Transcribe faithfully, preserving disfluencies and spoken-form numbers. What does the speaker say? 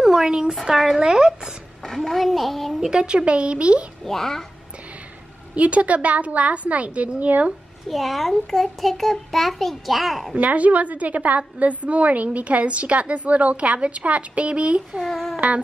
Morning, Scarlett. Morning. You got your baby? Yeah. You took a bath last night, didn't you? Yeah, I'm gonna take a bath again. Now she wants to take a bath this morning because she got this little Cabbage Patch baby um,